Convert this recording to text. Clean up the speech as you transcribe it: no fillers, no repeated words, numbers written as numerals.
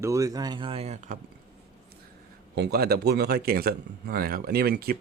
ดูง่ายๆครับ ผมก็อาจจะพูดไม่ค่อยเก่งสักหน่อยครับ อันนี้เป็นคลิป